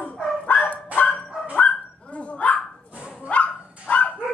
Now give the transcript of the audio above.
(no speech)